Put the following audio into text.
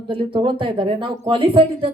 ತಗೊಳ್ತಾ ಇದ್ದಾರೆ. ನಾವು ಕ್ವಾಲಿಫೈಡ್ ಇದ್ದ.